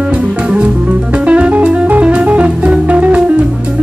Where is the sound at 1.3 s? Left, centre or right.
Right.